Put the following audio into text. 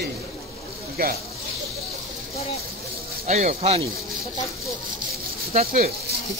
一个。これ。哎呦，看你。二つ。二つ。